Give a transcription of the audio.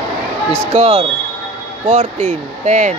Score 14-10.